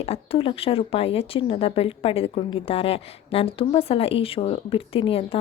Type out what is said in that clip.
10 ಲಕ್ಷ ರೂಪಾಯಿಯ ಚಿನ್ನದ ಬೆಲ್ಟ್ ಪಡೆದುಕೊಂಡಿದ್ದಾರೆ. ನಾನು ತುಂಬ ಸಲ ಈ ಶೋ ಬಿಡ್ತೀನಿ ಅಂತ.